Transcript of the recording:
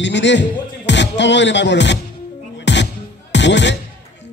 Éliminé. Comment il est, my brother? René?